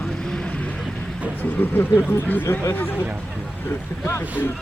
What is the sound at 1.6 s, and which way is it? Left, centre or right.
Speech, left.